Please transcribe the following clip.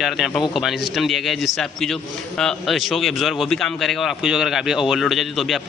तो यहाँ पर आपको कबानी सिस्टम दिया गया है, जिससे आपकी जो शॉक एब्जॉर्ब वो भी काम करेगा और आपकी जो अगर गाड़ी ओवरलोड हो जाती है तो भी आपको।